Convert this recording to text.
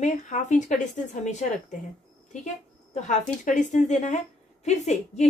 में half inch का distance हमेशा रखते हैं, ठीक है। तो हाफ इंच का डिस्टेंस देना है। फिर से